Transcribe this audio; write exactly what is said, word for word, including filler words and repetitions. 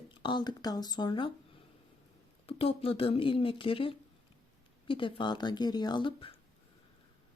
Aldıktan sonra bu topladığım ilmekleri bir defada geriye alıp.